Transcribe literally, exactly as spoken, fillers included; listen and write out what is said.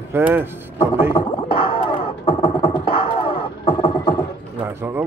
First, dummy. No, it's not.